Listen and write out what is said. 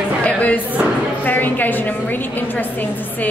It was very engaging and really interesting to see.